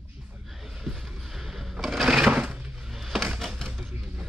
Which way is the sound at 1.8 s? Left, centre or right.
Centre.